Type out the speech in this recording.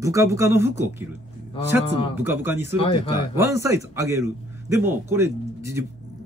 ブカブカの服を着るっていう。シャツもブカブカにするっていうか、ワンサイズ上げる。でも、これ、